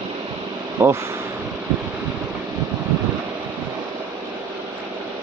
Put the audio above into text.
Of.